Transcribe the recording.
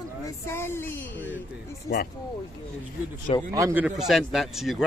Wow. So I'm going to present that to you.